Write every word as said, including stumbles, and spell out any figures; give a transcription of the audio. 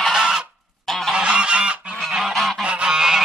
(no speech)